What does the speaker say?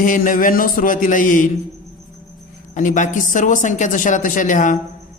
हे 99 सुरुवातीला येईल आणि बाकी सर्व संख्या जशाला तशा लिहा.